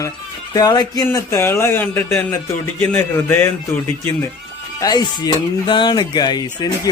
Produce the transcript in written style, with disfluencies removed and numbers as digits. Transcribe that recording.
തിളയ്ക്കുന്ന തിള കണ്ടിട്ട് തന്നെ തുടിക്കുന്ന ഹൃദയം തുടിക്കുന്നു. ഐസ്, എന്താണ് ഗൈസ് എനിക്ക്.